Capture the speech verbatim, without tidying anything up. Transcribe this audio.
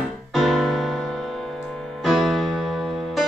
(no speech)